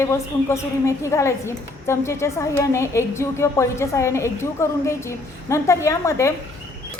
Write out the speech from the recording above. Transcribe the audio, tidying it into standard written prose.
Tablespoon kasuri methi घालायची. चमच्याच्या साहाय्याने एकजीव किंवा पळीच्या साहाय्याने एकजीव करून घ्यायची. नंतर यामध्ये